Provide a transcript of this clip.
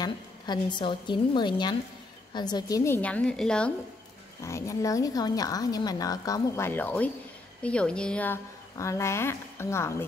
Hình số 9 10 nhánh. Hình số 9 thì nhánh lớn. Đấy, nhánh lớn chứ không nhỏ, nhưng mà nó có một vài lỗi. Ví dụ như lá ngọn bị.